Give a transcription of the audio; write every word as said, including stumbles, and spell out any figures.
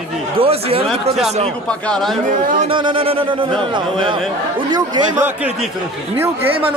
Não é doze anos de produção. Amigo pra caralho. Não, não, não, não, não, não, não, não, não, não, é, né? O Neil Gaiman. Mas eu acredito no filme. Neil Gaiman.